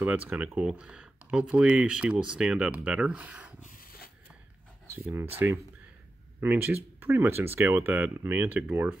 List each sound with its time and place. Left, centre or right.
0.3 s speech: centre
3.6 s a sound: left
5.4 s speech: centre